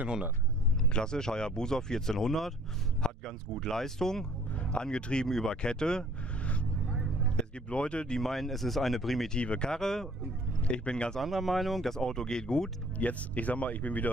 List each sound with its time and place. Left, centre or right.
0.9 s speech: centre
3.0 s speech: centre
4.6 s speech: left
5.6 s speech: left
7.3 s speech: left
8.2 s speech: centre
9.3 s speech: left
9.7 s speech: centre
10.6 s speech: left
11.1 s speech: centre
12.0 s speech: centre
13.0 s speech: left